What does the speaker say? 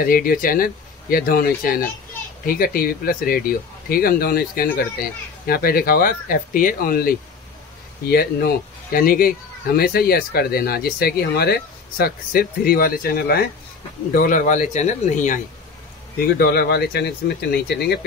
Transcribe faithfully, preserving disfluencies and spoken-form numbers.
Radio channel या दोनों channel, ठीक है, TV plus radio, ठीक है, हम दोनों स्कैन करते हैं। यहाँ पे लिखा हुआ है F T A only, ये नो, यानी कि हमेशा यस कर देना, जिससे कि हमारे सिर्फ फ्री वाले चैनल आए, डॉलर वाले चैनल नहीं आए, क्योंकि डॉलर वाले चैनल इसमें नहीं चलेंगे।